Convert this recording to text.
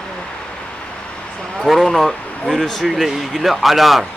Korona virüsüyle ilgili alarm.